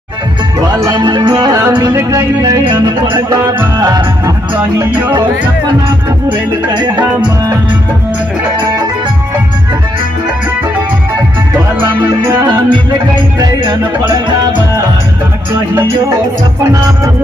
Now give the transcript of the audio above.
बलमुआ मिल गइलै अनपढ़ गवार, ना कहियो सपना पूरलकै हमार। बलमुआ मिल गइलै अनपढ़ गवार, ना कहियो सपना।